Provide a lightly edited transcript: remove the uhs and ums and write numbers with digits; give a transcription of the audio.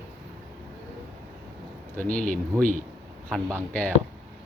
ตัวนี้หลินหุ้ยพันบางแก้ว